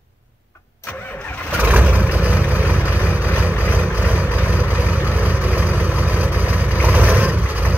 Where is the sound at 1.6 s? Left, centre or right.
Right.